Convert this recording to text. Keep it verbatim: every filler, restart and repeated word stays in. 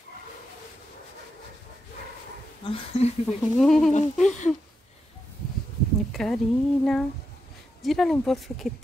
È carina. Girale un po' il fiocchettino.